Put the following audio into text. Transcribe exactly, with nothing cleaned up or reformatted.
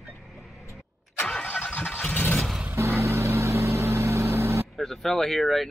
There's a fella here right